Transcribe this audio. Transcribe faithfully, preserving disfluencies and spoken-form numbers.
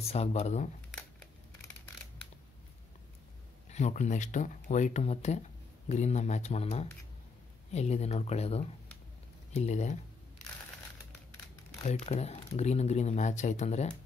Miss ಆಗಬಾರ್ದು. ನೋಡ್ಕೊಂಡು next white ಮತ್ತು ಗ್ರೀನ್ನ ಮ್ಯಾಚ್ ಮಾಡೋಣ. ಎಲ್ಲಿದೆ ನೋಡ್ಕೊಳ್ಳಿ, ಅದು ಇಲ್ಲಿದೆ. ವೈಟ್ ಕಡೆ green green match ಆಯ್ತಂದರೆ.